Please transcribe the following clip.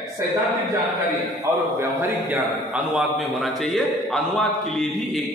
सैद्धांतिक जानकारी और व्यावहारिक ज्ञान अनुवाद में होना चाहिए। अनुवाद के लिए भी एक।